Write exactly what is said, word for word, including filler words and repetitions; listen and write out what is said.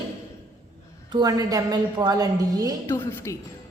Two hundred ML పాలు అండి ఇవి. Two fifty.